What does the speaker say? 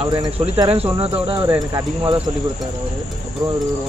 அவர் எனக்கு சொல்லித்தரேன்னு சொன்னதோட அவர் எனக்கு அதிகமாக தான் சொல்லிக் கொடுத்தாரு அவர். அப்புறம் ஒரு